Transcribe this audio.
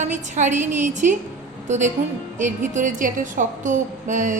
আমি ছাড়িয়ে নিয়েছি। তো দেখুন, এর ভিতরে যে একটা শক্ত